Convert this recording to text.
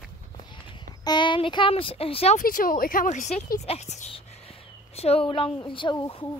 En ik ga mezelf niet zo, ik ga mijn gezicht niet echt zo lang, zo goed.